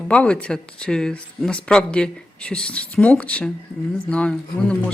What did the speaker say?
Бавиться, чи насправді щось смокче, не знаю. Ми не можемо.